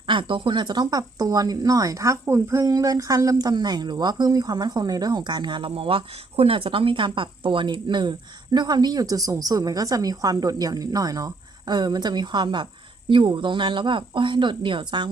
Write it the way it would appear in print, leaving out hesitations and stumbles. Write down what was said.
ตัวคุณอาจจะต้องปรับตัวนิดหน่อย ถ้าคุณเพิ่งเลื่อนขั้นเริ่มตำแหน่ง หรือว่าเพิ่งมีความมั่นคงในเรื่องของการงาน เรามองว่าคุณอาจจะต้องมีการปรับตัวนิดนึงด้วยความที่อยู่จุดสูงสุดมันก็จะมีความโดดเดี่ยวนิดหน่อยเนาะเออ มันจะมีความแบบอยู่ตรงนั้นแล้วแบบโอ๊ยโดดเดี่ยวจัง